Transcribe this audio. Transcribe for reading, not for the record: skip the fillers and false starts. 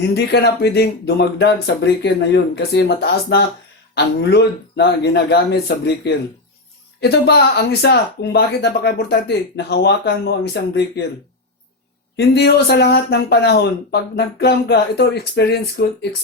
Hindi ka na pwedeng dumagdag sa breaker na yun kasi mataas na ang load na ginagamit sa breaker. Ito ba ang isa kung bakit napaka-importante na hawakan mo ang isang breaker? Hindi ho sa lahat ng panahon, pag nag-clamp ka, ito experience ko,